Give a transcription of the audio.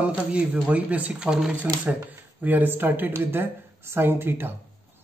मतलब ये वही बेसिक फॉर्मुलेशंस है। We are started with the sine theta.